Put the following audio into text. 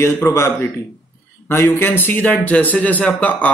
Probability. Now you can see that जैसे जैसे आपका